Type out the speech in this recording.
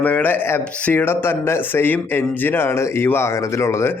FCയുടെ തന്നെ സെയിം എഞ്ചിനാണ് ഈ വാഹനത്തിലുള്ളത്.